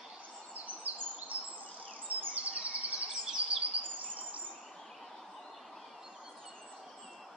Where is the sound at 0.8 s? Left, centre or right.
Right.